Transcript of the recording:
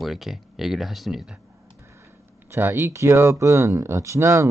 이렇게 얘기를 했습니다. 자, 이 기업은 지난